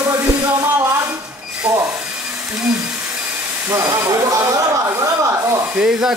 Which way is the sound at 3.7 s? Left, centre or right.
Right.